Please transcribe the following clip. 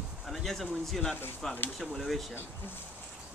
Anajaza mwenzio, labda mfano umeshamwelewesha.